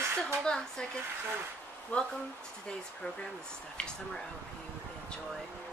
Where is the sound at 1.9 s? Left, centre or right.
Left.